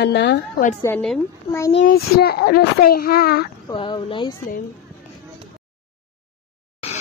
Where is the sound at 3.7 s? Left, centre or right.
Centre.